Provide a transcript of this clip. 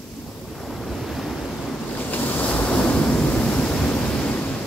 (no speech)